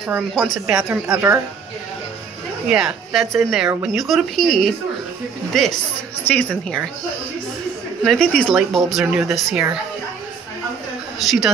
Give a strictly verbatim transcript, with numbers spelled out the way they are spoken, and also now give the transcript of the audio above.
Haunted bathroom ever. Yeah, that's in there. When you go to pee, this stays in here. And I think these light bulbs are new this year. She does.